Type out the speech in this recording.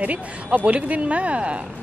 अब भोलिको दिनमा।